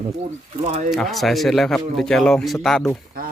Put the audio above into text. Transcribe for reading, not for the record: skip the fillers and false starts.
อ่ะใส่เสร็จแล้วครับเดี๋ยวจะลองสตาร์ทดู